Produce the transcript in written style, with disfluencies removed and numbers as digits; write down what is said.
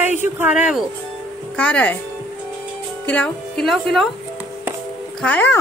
Issue खा रहा है, वो खा रहा है। खिलाओ खिलाओ खिलाओ, खाया।